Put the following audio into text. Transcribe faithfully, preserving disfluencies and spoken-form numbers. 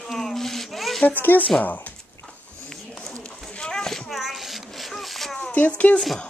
That's Gizmo. That's Gizmo.